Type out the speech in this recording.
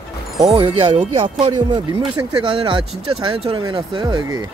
여기 아쿠아리움은 민물 생태관을 진짜 자연처럼 해놨어요, 여기.